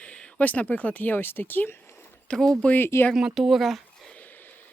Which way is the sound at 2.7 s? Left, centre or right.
Left.